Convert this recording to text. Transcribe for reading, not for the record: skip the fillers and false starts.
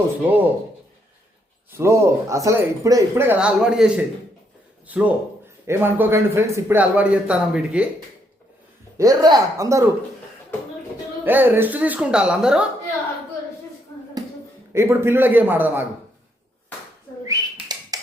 Slow slow. అసలే ఇప్పుడే ఇప్పుడే కదా అలవాటు చేసేది. స్లో, ఏమనుకోకండి ఫ్రెండ్స్, ఇప్పుడే అలవాటు చేస్తాను వీటికి. ఎర్రా అందరూ, ఏ రెస్ట్ తీసుకుంటారు అందరూ. ఇప్పుడు పిల్లుల గేమ్ ఆడదాం మాకు.